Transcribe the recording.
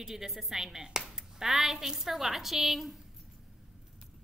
Do this assignment. Bye, thanks for watching.